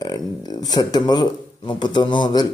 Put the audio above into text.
September 31 മുതൽ.